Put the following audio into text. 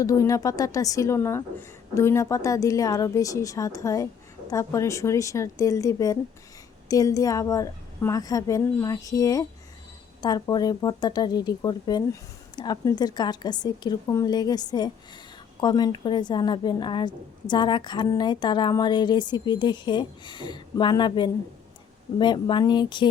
ধইনা পাতাটা ছিল না, ধইনা পাতা দিলে আরও বেশি স্বাদ হয়। তারপরে সরিষার তেল দিবেন, তেল দিয়ে আবার মাখাবেন, মাখিয়ে তারপরে ভর্তাটা রেডি করবেন। আপনাদের কার কাছে কীরকম লেগেছে কমেন্ট করে জানাবেন। আর যারা খান নাই তারা আমার এই রেসিপি দেখে বানাবেন, বানিয়ে খেয়ে।